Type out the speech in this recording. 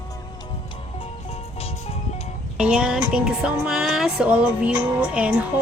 Ayan, thank you so much to all of you and hope.